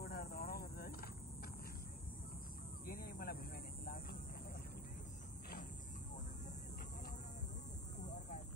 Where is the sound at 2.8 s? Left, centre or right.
Left.